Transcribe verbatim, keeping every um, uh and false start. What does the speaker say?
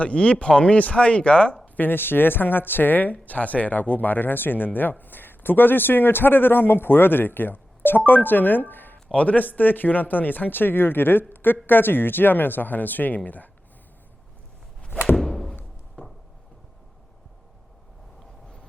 이 범위 사이가 피니쉬의 상하체의 자세라고 말을 할 수 있는데요. 두 가지 스윙을 차례대로 한번 보여드릴게요. 첫 번째는 어드레스 때 기울였던 이 상체 기울기를 끝까지 유지하면서 하는 스윙입니다.